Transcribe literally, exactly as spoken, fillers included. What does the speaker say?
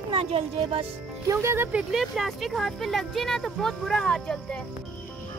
ना जल जाए बस, क्योंकि अगर पिघले प्लास्टिक हाथ पे लग जाए ना तो बहुत बुरा हाथ जलता है।